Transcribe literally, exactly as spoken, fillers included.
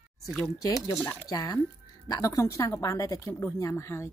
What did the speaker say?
សយងចេកយកមកដាក់ចាន ដាក់នៅក្នុងឆ្នាំងក៏បានដែរ តែខ្ញុំដួសញ៉ាំមកហើយ។